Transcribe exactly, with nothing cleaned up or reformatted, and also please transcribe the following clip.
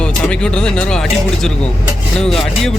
சமைக்க விட்டுறது இந்நேரம் அடி பிடிச்சிருக்கும். ஆனால் இவங்க அடியை.